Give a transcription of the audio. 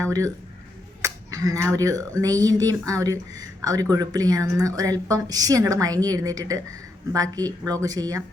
ആ ഒരു നെയ്യിന്റെയും ആ ഒരു കൊഴുപ്പിൽ ഞാനൊന്ന് ഒരല്പം അങ്ങോട്ട് മയങ്ങി എഴുന്നേറ്റിട്ട് ബാക്കി വ്ളോഗ് ചെയ്യാം.